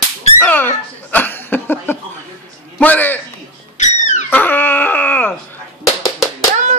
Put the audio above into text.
¡Ah! ¡Muere! ¡Ah!